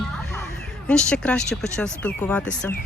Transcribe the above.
Він ще краще почав спілкуватися.